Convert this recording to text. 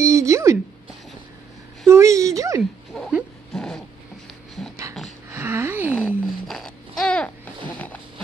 Are you doing? What are you doing? Hmm? Hi.